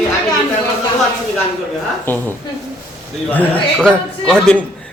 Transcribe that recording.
আমি গিটার বাজাবো আর তুমি গান করবে, হ্যাঁ? হুম হুম। দুইবার, হ্যাঁ? কয়দিন?